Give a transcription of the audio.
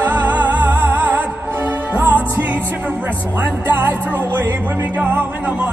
I'll teach you to wrestle and dive through a wave when we go in the morning.